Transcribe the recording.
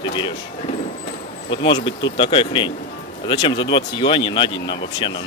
Ты берешь? Вот может быть тут такая хрень. А зачем за 20 юаней на день нам вообще нам